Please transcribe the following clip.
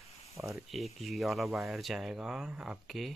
और एक ये वाला वायर जाएगा आपके।